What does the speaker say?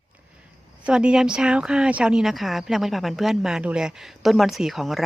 สวัสดียามเช้าค่ะ เช้านี้นะคะพี่แรมก็จะพาเพื่อนๆมาดูแลต้นบอนสีของเรา